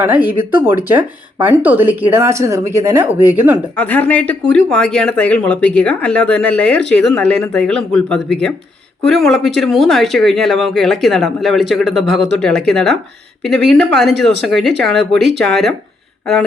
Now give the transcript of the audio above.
ഈ വിത്ത് പൊടിച്ച് വൻതോതിൽ കീടനാശിനി നിർമ്മിക്കുന്നതിന് ഉപയോഗിക്കുന്നുണ്ട്. സാധാരണയായിട്ട് കുരു പാകിയാണ് തൈകൾ മുളപ്പിക്കുക. അല്ലാതെ തന്നെ ലെയർ ചെയ്ത് നല്ലയിനം തൈകൾ നമുക്ക് ഉൽപ്പാദിപ്പിക്കാം. കുരു മുളപ്പിച്ചൊരു 3 ആഴ്ച കഴിഞ്ഞാൽ അവ നമുക്ക് ഇളക്കി നടാം. നല്ല വെളിച്ചം കിട്ടുന്ന ഭാഗത്തോട്ട് ഇളക്കി നടാം. പിന്നെ വീണ്ടും 15 ദിവസം കഴിഞ്ഞ് ചാണകപ്പൊടി, ചാരം, അതാണ്.